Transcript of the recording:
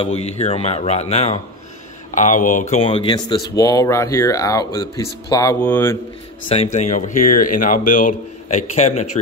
You hear them at right now. I will go against this wall right here out with a piece of plywood. Same thing over here, and I'll build a cabinetry.